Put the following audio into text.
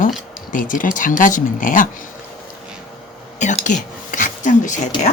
내지를 잠가주면 돼요. 이렇게 깍 잠그셔야 돼요.